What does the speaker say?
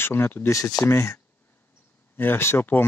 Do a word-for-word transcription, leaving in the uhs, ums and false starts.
Что у меня тут десять семей. Я все помню.